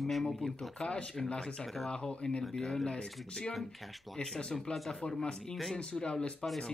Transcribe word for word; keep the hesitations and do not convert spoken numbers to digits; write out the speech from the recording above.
Memo punto cash, enlaces acá abajo en el video en la descripción. Estas son plataformas incensurables parecidas.